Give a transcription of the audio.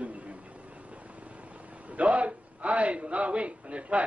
The dog's eyes will not wink when they're tired.